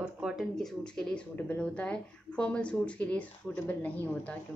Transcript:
और कॉटन के सूट्स के लिए सूटेबल होता है, फॉर्मल सूट्स के लिए सूटेबल नहीं होता।